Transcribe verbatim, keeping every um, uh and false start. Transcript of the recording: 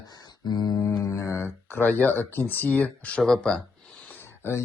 м, края, кінці Ш В П.